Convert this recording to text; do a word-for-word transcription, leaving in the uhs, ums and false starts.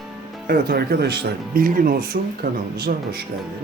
Evet arkadaşlar, Bilgin Olsun kanalımıza hoş geldiniz.